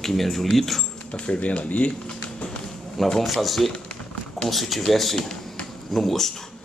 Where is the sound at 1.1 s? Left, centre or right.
Left.